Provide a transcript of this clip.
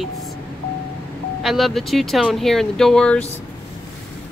I love the two-tone here in the doors.